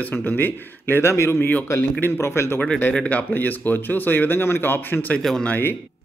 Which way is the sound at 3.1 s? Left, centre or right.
Left.